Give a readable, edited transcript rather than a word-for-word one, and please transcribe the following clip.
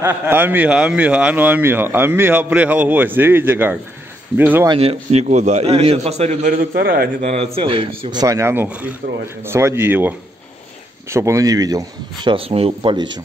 Амиго, амиго, а ну амиго. Амиго приехал в гости, видите как? Без Вани никуда. Да, я сейчас посмотрю на редуктора, они, наверное, целые. Все. Саня, а ну, Их трогать не надо. Своди его, чтобы он и не видел. Сейчас мы его полечим.